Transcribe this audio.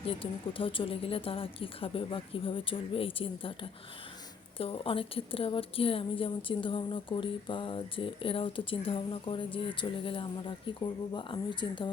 যে তুমি কোথাও চলে গেলে তারা কী খাবে বা কীভাবে চলবে, এই চিন্তাটা। তো অনেক ক্ষেত্রে আবার কী হয়, আমি যেমন চিন্তাভাবনা করি বা যে এরাও তো চিন্তাভাবনা করে যে চলে গেলে আমরা কী করবো, বা আমিও চিন্তা।